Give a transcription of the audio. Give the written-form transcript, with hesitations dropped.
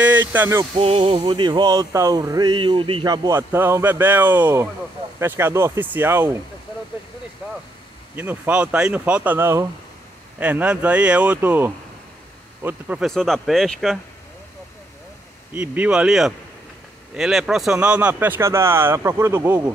Eita, meu povo, de volta ao Rio de Jaboatão, Bebel, pescador oficial. E não falta aí, não falta não. Hernandes aí é outro professor da pesca. E Bill ali, ó, ele é profissional na pesca da procura do gogo.